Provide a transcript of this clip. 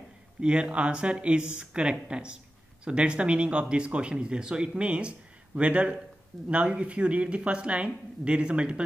Your answer is correctness. So that's the meaning of this question is there. So it means whether now if you read the first line, there is a multiple